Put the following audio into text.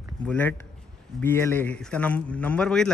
Bullet BLA, इसका number बघितला.